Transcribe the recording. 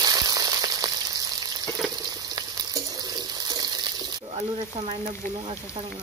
ᱛᱚ ᱟᱹᱞᱩ ᱨᱮ ᱥᱟᱢᱟᱱᱱᱚ ᱵᱩᱞᱩᱝ ᱟᱨ ᱥᱟᱥᱟᱝ।